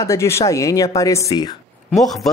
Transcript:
De Cheyenne aparecer. Morvan.